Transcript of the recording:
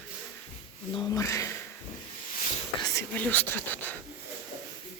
В номер. Красива люстра тут.